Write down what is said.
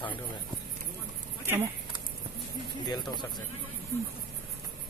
Sang deuh ve. Tama. Del tou sak sek.